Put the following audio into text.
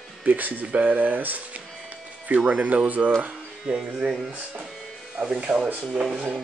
Bixie's a badass. If you're running those Yang Zings, I've encountered some Yang Zing.